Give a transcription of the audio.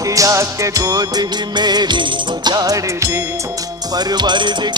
किया के गोद ही मेरी उजाड़ दी। परवरदिगार।